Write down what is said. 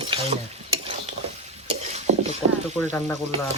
খাই না। তো কষ্ট করে রান্না করলাম।